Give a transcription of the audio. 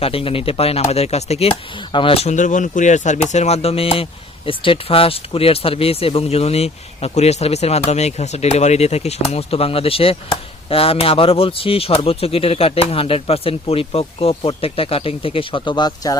কাটিংটা নিতে পারেন আমাদের কাছ থেকে। আমরা সুন্দরবন কুরিয়ার সার্ভিসের মাধ্যমে, stayed fast courier service এবং জননী কুরিয়ার সার্ভিসের মাধ্যমে এই গাছটা ডেলিভারি দিয়ে থাকি সমস্ত বাংলাদেশে। আমি আবারও বলছি, সর্বোচ্চ গ্রেডের কাটিং, 100% পরিপক্ক, প্রত্যেকটা কাটিং থেকে শতভাগ চারা।